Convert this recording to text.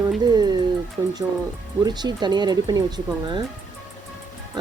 வந்து கொஞ்சம் உரித்து தனியாக ரெடி பண்ணி வச்சுக்கோங்க.